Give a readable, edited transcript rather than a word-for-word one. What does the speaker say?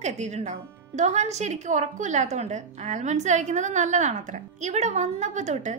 എത്തിയിട്ടുണ്ടാവും. ദോഹാൻ ശരിക്കും ഉറക്കമില്ലാത്തതുകൊണ്ട് ആൽമണ്ട്സ് കഴിക്കുന്നത് നല്ലതാണത്ര. ഇവിടെ വന്നപ്പോ തൊട്ട്